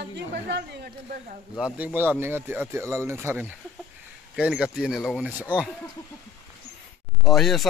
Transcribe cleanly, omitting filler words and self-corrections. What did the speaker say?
Zan tieng bazar ning a ti, a ti Lalnitharin. Keiin ka ti ni lo ni chu. Oh. Oh, hi sa.